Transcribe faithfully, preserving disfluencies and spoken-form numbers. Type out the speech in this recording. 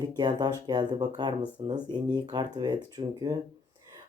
Geldi, aşk geldi, bakar mısınız? En iyi kartı verdi çünkü.